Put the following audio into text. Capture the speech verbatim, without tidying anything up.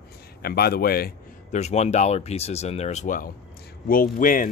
And by the way, there's one dollar pieces in there as well, will win.